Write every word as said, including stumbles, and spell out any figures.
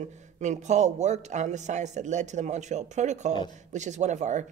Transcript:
I mean, Paul worked on the science that led to the Montreal Protocol, Yes. which is one of our